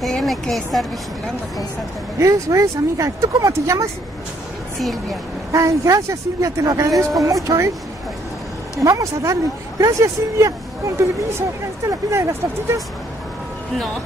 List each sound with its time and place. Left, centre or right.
0.0 s speech: centre
2.1 s speech: right
5.5 s speech: right
8.9 s speech: right
12.1 s speech: right